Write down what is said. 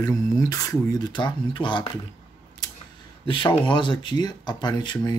Muito fluido, tá? Muito rápido. Deixar o rosa aqui, aparentemente.